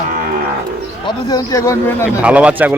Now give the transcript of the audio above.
এই ভালো বাচ্চাগুলো।